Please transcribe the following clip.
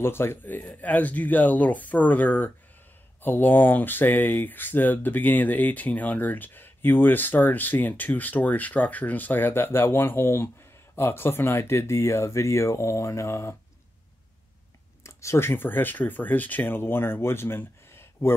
Look like as you got a little further along, say the beginning of the 1800s, you would have started seeing two-story structures and stuff like that. That one home, Cliff and I did the video on Searching for History for his channel, The Wandering Woodsman, where